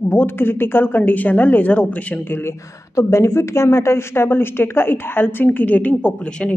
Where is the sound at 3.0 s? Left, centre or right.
Left.